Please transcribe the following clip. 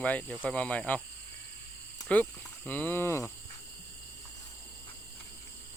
ไว้ เดี๋ยวค่อยมาใหม่ เอา ปึ๊บ